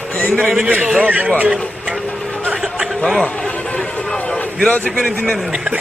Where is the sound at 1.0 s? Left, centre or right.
Right.